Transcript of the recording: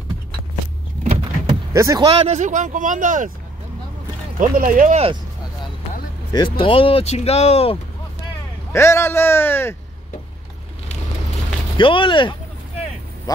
Ese Juan, ¿cómo andas? ¿Dónde la llevas? Es todo, chingado. ¡Érale! ¿Qué ole?